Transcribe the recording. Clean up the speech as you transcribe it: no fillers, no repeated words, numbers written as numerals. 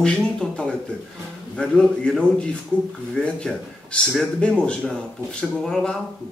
Možný totality vedl jinou dívku k větě. Svět by možná potřeboval válku.